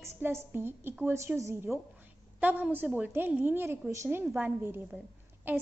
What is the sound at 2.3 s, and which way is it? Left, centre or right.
A woman's voice, right.